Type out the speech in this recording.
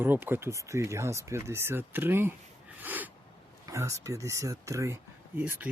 Коробка тут стоїть ГАЗ-53. ГАЗ-53. І стоїть.